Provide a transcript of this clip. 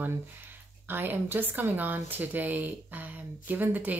I am just coming on today, given the day.